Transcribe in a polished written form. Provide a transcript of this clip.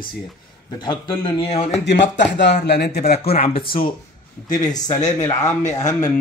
بصير بتحط لهم إياهم، انت ما بتحضر لأن انت بدك تكون عم بتسوق. انتبه، السلامة العامة اهم من.